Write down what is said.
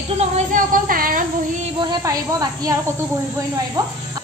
এইটো নহয় যে অকল টায়াৰত বহিবহে পাৰিব, বাকী আৰু ক'তো বহিবই নোৱাৰিব।